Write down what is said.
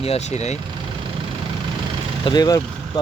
নিয়ে আসি নাই। তবে এবার।